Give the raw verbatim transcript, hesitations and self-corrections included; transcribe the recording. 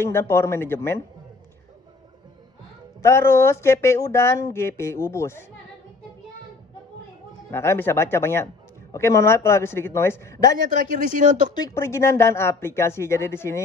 Dan power management. Terus C P U dan G P U boost. Nah, kalian bisa baca banyak. Oke, mohon maaf kalau agak sedikit noise. Dan yang terakhir di sini untuk tweak perizinan dan aplikasi. Jadi di sini